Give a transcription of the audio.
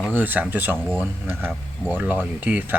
ก็คือ 3.2 โวลต์นะครับ โวลต์รออยู่ที่